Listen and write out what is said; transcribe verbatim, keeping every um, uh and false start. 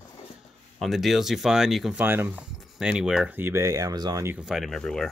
On the deals you find, you can find them anywhere. eBay, Amazon, you can find them everywhere.